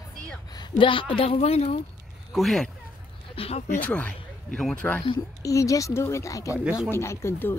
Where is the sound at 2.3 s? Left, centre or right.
Centre.